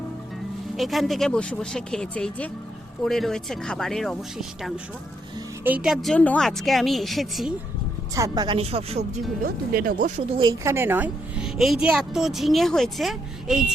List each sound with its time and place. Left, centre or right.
0.8 s speech: centre
8.1 s speech: centre
9.4 s speech: right
10.3 s speech: centre